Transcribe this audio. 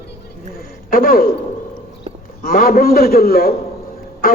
এবং মা বোনদের জন্য।